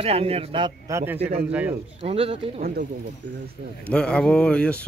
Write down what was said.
ल, अब यस।